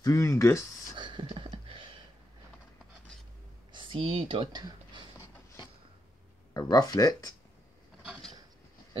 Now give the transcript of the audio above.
Foongus. Seedot. A Rufflet. A